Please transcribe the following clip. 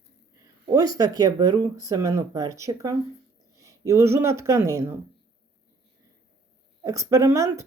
Ось так я беру семено перчика і ложу на тканину. Експеримент.